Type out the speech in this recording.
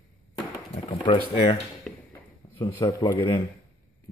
My compressed air, as soon as I plug it in,